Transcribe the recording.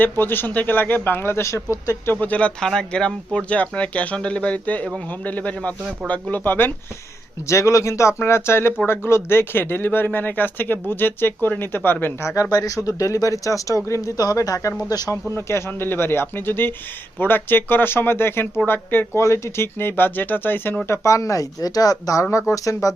Position থেকে লাগে বাংলাদেশের প্রত্যেকটা উপজেলা, থানা, গ্রাম পর্যায়ে আপনারা ক্যাশ অন ডেলিভারিতে এবং হোম ডেলিভারির মাধ্যমে প্রোডাক্টগুলো পাবেন, যেগুলো কিন্তু আপনারা চাইলে প্রোডাক্টগুলো দেখে ডেলিভারি ম্যানের কাছ থেকে বুঝে চেক করে নিতে পারবেন। ঢাকার বাইরে শুধু ডেলিভারি চার্জটা অগ্রিম দিতে হবে, ঢাকার মধ্যে সম্পূর্ণ cash on delivery. আপনি যদি প্রোডাক্ট চেক করার সময় দেখেন প্রোডাক্টের কোয়ালিটি ঠিক নেই বা যেটা চাইছেন ওটা পান নাই, যেটা ধারণা করছেন বা